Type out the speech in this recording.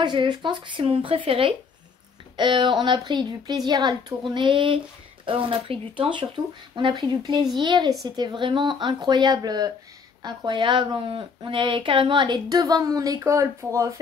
Je pense que c'est mon préféré. On a pris du plaisir à le tourner, on a pris du temps surtout. On a pris du plaisir et c'était vraiment incroyable. Incroyable. On est carrément allé devant mon école pour